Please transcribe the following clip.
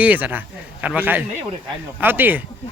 ซั่นนะ คันว่าขาย นี่บ่ได้ขาย เอาติ